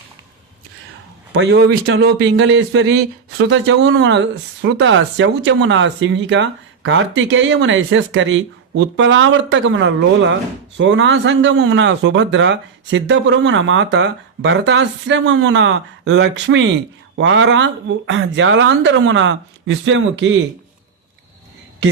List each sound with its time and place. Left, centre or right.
1.3 s speech: right